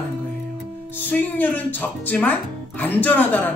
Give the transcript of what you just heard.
거예요. 수익률은 적지만 안전하다라는.